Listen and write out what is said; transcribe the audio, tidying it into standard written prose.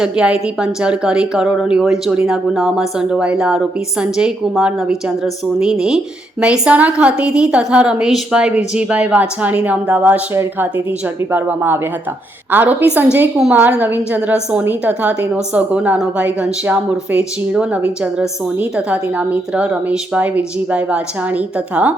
જગ્યાએથી પંચર કરી કરોડોની ઓઇલ ચોરીના ગુનાઓમાં સંડોવાયેલા આરોપી સંજય કુમાર નવીચંદ્ર સોનીને મહેસાણા ખાતેથી તથા રમેશભાઈ વિરજીભાઈ વાછાણીને અમદાવાદ શહેર ખાતેથી ઝડપી પાડવામાં આવ્યા હતા. આરોપી સંજય કુમાર નવીનચંદ્ર સોની તથા તેનો સગો નાનો ભાઈ ઘનશ્યામ ઉર્ફે ઝીણો નવીનચંદ્ર સોની તથા તેના મિત્ર રમેશભાઈ વિરજીભાઈ વાછાણી તથા